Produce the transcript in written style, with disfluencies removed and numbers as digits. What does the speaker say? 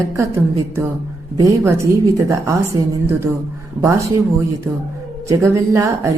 ಲೆಕ್ಕ ತುಂಬಿತ್ತು. ಬೇವ ಜೀವಿತದ ಆಸೆ ನಿಂದುದು, ಭಾಷೆ ಹೋಯಿತು, ಜಗವೆಲ್ಲ.